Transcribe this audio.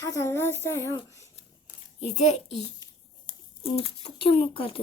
다 잘랐어요. 이제 이 포켓몬 카드.